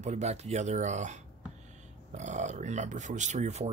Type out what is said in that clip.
Put it back together. I don't remember if it was 3 or 4